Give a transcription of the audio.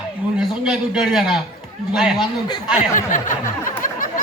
నువ్వు నిజంగా గుడ్డాడువేరా? ఇదిగో ఈ 100 ఉంచు. అయ్యా.